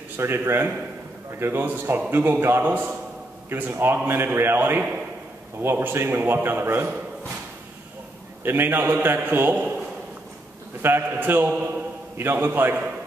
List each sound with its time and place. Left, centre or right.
0.2 s a man's voice: right
2.6 s a man's voice: right
8.5 s a man's voice: right
10.8 s a man's voice: right